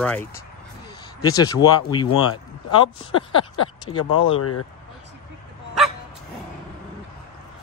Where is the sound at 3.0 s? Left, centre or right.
Centre.